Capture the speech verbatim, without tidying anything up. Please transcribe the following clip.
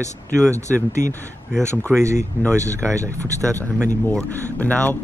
twenty seventeen, we heard some crazy noises, guys, like footsteps and many more. But now